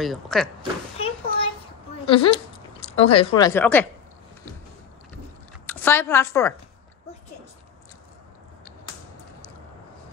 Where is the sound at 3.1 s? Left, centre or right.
Centre.